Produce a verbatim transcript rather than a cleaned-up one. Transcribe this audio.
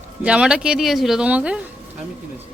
জামাটা কে দিয়েছিল তোমাকে? আমি কিনেছি।